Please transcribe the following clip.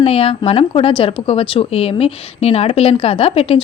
అన్నయ్య, మనం కూడా జరుపుకోవచ్చు. ఏమి నేను ఆడపిల్లని కాదా? పెట్టించు.